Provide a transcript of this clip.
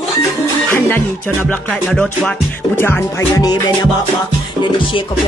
Underneath you no black like no Dutch watch. Put your hand by your knee, bend your back back. Then you shake up your